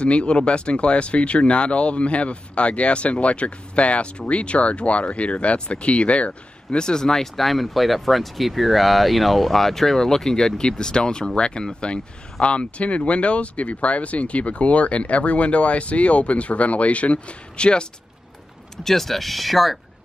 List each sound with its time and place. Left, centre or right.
0.0 s speech: left
6.8 s speech: left
18.9 s speech: centre